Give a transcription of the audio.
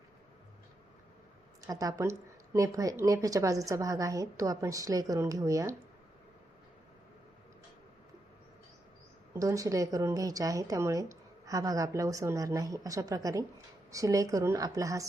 आता आपण नेफेच्या बाजूचा भाग आहे तो आपण शिलाई करून घेऊया. दोन शिलाई करून घ्यायच्या आहे, त्यामुळे हा भाग आपला उसवणार नाही. अशा प्रकारे शिलाई करून आपला हा.